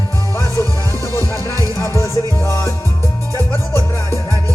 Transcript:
บ้านสุขขันตำบลพันไร่อำเภอสิรินธร จังหวัดอุบลราชธานี